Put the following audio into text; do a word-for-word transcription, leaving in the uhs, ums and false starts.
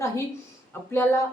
काही आपल्याला.